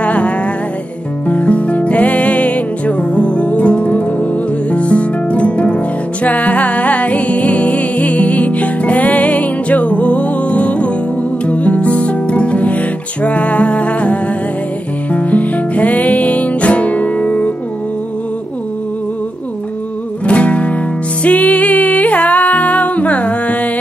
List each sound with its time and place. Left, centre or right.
0.0 s music: left
15.1 s music: left
20.2 s music: left